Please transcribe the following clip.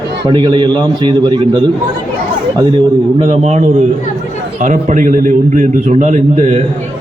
பணிகளை எல்லாம் செய்து வருகின்றது. அதிலே ஒரு உன்னதமான ஒரு அறப்பணிகளிலே ஒன்று என்று சொன்னால் இந்த